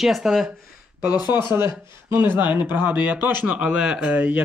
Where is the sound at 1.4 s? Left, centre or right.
Right.